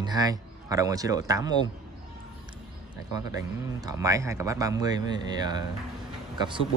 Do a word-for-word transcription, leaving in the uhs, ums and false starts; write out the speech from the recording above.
Hai hoạt động ở chế độ tám ôm. Đấy, các bác có đánh thoải mái hai cặp bát ba mươi với uh, cặp sub.